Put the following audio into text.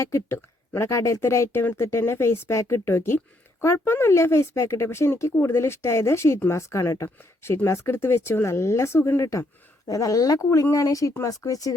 ഇട്ടു. നമ്മുടെ കടയിലത്തെ ഒരു ഐറ്റം എടുത്തിട്ട് തന്നെ ഫേസ് പാക്ക് ഇട്ട് നോക്കി. കുഴപ്പമൊന്നുമില്ല ഫേസ് പാക്ക് ഇട്ട്. പക്ഷെ എനിക്ക് കൂടുതൽ ഇഷ്ടമായത് ഷീറ്റ് മാസ്ക് ആണ് കേട്ടോ. ഷീറ്റ് മാസ്ക് എടുത്ത് വെച്ചു, നല്ല സുഖമുണ്ട് കേട്ടോ. നല്ല കൂളിംഗ് ആണ് ഷീറ്റ് മാസ്ക് വെച്ച്.